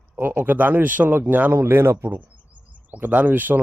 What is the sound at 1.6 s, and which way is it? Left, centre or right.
Speech, right.